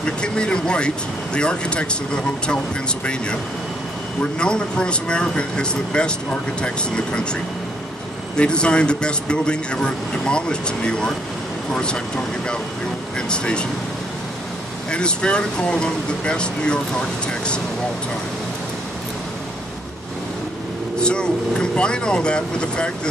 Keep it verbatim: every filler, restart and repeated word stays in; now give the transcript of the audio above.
McKim, Mead and White, the architects of the Hotel Pennsylvania, were known across America as the best architects in the country. They designed the best building ever demolished in New York. Of course, I'm talking about the old Penn Station. And it's fair to call them the best New York architects of all time. So combine all that with the fact that